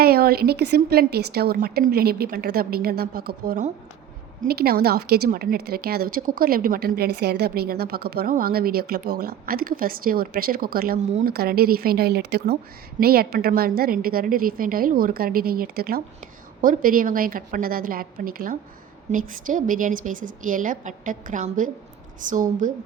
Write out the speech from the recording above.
Hi all, இன்றைக்கி simple and டேஸ்ட்டாக ஒரு மட்டன் பிரியாணி எப்படி பண்ணுறது அப்படிங்கிறத தான் பார்க்க போகிறோம். இன்றைக்கி நான் வந்து half KG mutton எடுத்திருக்கேன். அதை வச்சு குக்கரில் எப்படி மட்டன் பிரியாணி செய்கிறது அப்படிங்கிறத பார்க்க போகிறோம். வாங்க வீடியோக்குள்ளே போகலாம். அதுக்கு ஃபஸ்ட்டு ஒரு ப்ரெஷர் குக்கரில் 3 கரண்டி ரீஃபைண்ட் ஆயில் எடுத்துக்கணும். நெய் ஆட் பண்ணுற மாதிரி இருந்தால் 2 கரண்டி ரீஃபைண்ட் ஆயில், 1 கரண்டி நெய் எடுத்துக்கலாம். ஒரு பெரிய வெங்காயம் கட் பண்ணதை அதில் ஆட் பண்ணிக்கலாம். நெக்ஸ்ட்டு பிரியாணி ஸ்பைசஸ் இலை, பட்டை, கிராம்பு, சோம்பு,